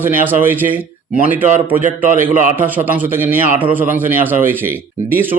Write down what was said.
নিয়ে আসা হয়েছে। মনিটর, প্রজেক্টর এগুলো 28% থেকে নিয়ে 18% নিয়ে আসা হয়েছে। ডিশ।